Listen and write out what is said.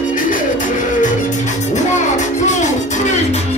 1, 2, 3.